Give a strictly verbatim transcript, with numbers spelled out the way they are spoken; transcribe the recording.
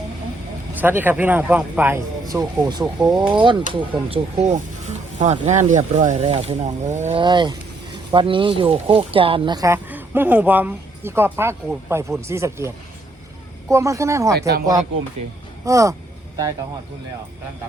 สวัสดีครับพี่น้องป้องไปสู่ขู่สู่คนสู่คนสู่คู่หอดงานเรียบร้อยแล้วพี่น้องเอ้ย วันนี้อยู่โคกจานนะคะมึงหูบอมอีกอบพากูไปฝุ่นซีสะเกียด กลัวมันขนาดหอด ไปตาม แต่กอบ กลุ่มสิ เออ ใต้กับหอดทุนแล้วกำลังกลับ